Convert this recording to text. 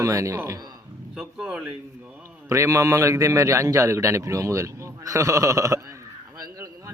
மாதிரி. சொக்கோலிங்கம். பிரேமா அம்மாங்களுக்கு இதே மாதிரி அஞ்சு ஆளுக்கிட்ட அனுப்பிடுவோம் முதல். அவன் எங்களுக்கு.